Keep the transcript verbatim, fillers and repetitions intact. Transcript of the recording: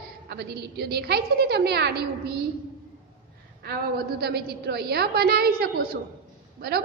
આ બધી લીટીઓ દેખાય છે ને તમને આડી ઊભી? આવા બધું તમે ચિત્રો અહીંયા બનાવી શકો છો, બરોબર?